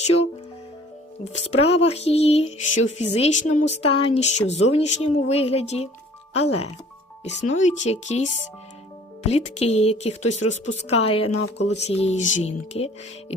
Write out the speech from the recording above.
Що в справах її, що в фізичному стані, що в зовнішньому вигляді. Але існують якісь плітки, які хтось розпускає навколо цієї жінки. І